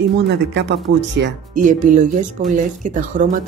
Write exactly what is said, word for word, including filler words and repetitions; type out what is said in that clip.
ή μοναδικά παπούτσια. Οι επιλογές πολλές και τα χρώματα.